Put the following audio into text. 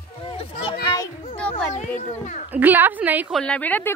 उसकी आई तो बन गई। ग्लव्स नहीं खोलना बेटा।